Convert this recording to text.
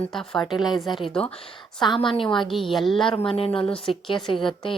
Fertiliser ಇದು. ಸಾಮಾನ್ಯವಾಗಿ ಎಲ್ಲರ ಮನೆಯಲ್ಲೂ ಸಿಕ್ಕೇ ಸಿಗುತ್ತೆ.